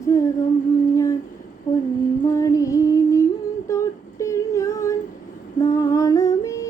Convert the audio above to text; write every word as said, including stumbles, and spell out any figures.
ഞാൻ പൊന്മണി നിൻ തൊട്ടിൽ ഞാൻ നാളമേ.